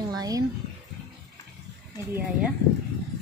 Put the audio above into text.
Yang lain, ini dia ya.